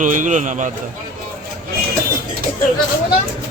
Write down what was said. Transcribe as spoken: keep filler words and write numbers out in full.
ওইগুলো না, বাদ দাও।